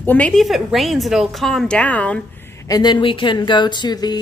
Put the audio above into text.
Well, maybe if it rains, it'll calm down, and then we can go to the